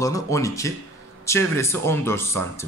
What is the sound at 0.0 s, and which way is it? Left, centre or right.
Speech, centre.